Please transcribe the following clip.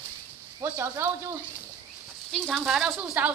我小时候就经常爬到树梢。